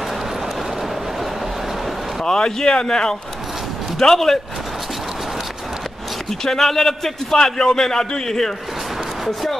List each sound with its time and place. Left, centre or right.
2.2 s speech: left
4.0 s a man's voice: centre
6.4 s a man's voice: centre